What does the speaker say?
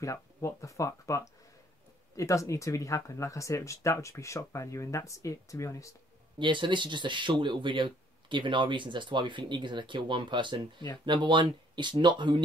Be like, what the fuck? But it doesn't need to really happen. Like I said, that would just be shock value, and that's it, to be honest. Yeah, so this is just a short little video giving our reasons as to why we think Negan's going to kill one person. Yeah. Number one, it's not who